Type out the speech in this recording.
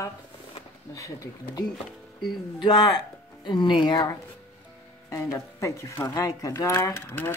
Dan zet ik die daar neer. En dat petje van Rijka daar.